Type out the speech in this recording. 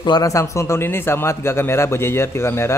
Keluaran Samsung tahun ini sama 3 kamera, berjejer 3 kamera.